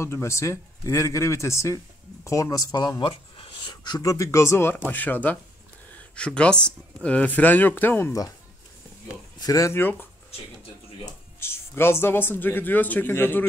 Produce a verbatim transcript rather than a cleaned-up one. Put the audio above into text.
Düğmesi, ileri geri vitesi, kornası falan var. Şurada bir gazı var aşağıda. Şu gaz, e, fren yok değil mi onda? Yok. Fren yok. Çekince duruyor. Gazda basınca gidiyor, Evet, bu ileri çekince duruyor.